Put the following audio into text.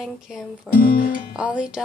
Thank him for all he does.